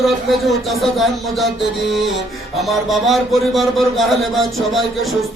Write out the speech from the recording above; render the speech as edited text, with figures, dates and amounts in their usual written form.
মেজু চাচা জান মুজাদ্দিদি, আমার বাবার পরিবার বর্গ আহলে বাইত সবাইকে সুস্থ।